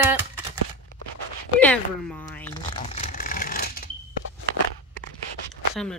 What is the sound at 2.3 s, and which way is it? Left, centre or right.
Shuffling cards, centre.